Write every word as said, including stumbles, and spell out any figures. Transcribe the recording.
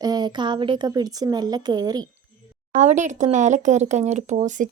കാവടിയൊക്കെ പിടിച്ച് മെല്ലെ കയറി. കാവടി എടുത്ത് മേലെ കയറി കഴിഞ്ഞാൽ ഒരു പോസിറ്റീവ്.